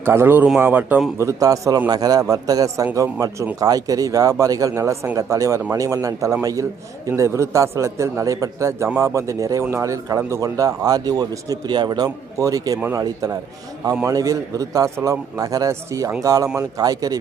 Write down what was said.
கடலூர் மாவட்டம் விருத்தாசலம் நகர வர்த்தக சங்கம் மற்றும் காய்கறி வியாபாரிகள் நல சங்க தலைவர் மணிவண்ணன் தலைமையில் இந்த விருத்தாசலத்தில் நடைபெற்ற ஜமாபந்தி நிறைவு நாளில் கலந்து கொண்ட RDO விஷ்ணுபிரியாவிடம் கோரிக்கை மனு அளித்தனர். அம்மனுவில் விருத்தாசலம் நகர ஸ்ரீ அங்காளம்மன் காய்கறி